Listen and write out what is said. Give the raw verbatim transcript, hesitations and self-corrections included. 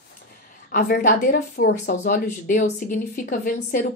A verdadeira força aos olhos de Deus significa vencer o